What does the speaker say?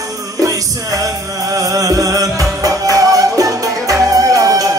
Yurmaysan.